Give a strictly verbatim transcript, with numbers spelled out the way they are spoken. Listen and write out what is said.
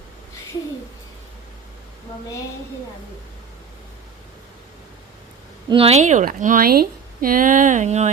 บ่แม่น ง้อยลูกล่ะง้อย เออง้อย